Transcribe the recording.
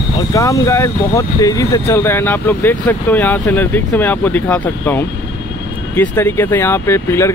और काम गाइस बहुत तेज़ी से चल रहा है ना, आप लोग देख सकते हो यहाँ से नज़दीक से मैं आपको दिखा सकता हूँ किस तरीके से यहाँ पे पिलर।